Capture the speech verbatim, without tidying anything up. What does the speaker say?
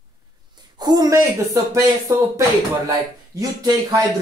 Who made the soap, soap paper? Like you take hydrogen.